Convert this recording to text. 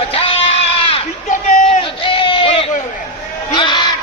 50. 75. બોલો કોઈ હવે. 8.